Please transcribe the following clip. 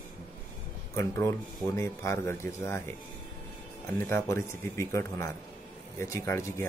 Control होणे फार गरजेचं आहे, अन्यथा परिस्थिती बिकट होणार, याची काळजी घ्या.